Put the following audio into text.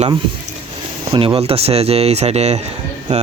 উনি বলতেছে যে এই সাইডে।